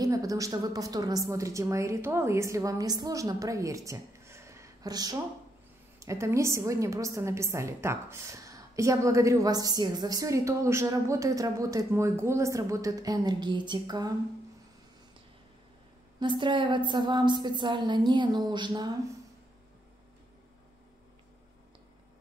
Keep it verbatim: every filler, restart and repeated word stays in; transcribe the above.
Потому что вы повторно смотрите мои ритуалы. Если вам не сложно, проверьте. Хорошо? Это мне сегодня просто написали. Так, я благодарю вас всех за все. Ритуал уже работает, работает мой голос, работает энергетика. Настраиваться вам специально не нужно.